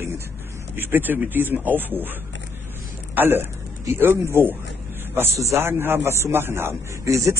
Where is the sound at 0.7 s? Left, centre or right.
Right.